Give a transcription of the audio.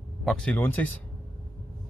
Maxi, lohnt sich's?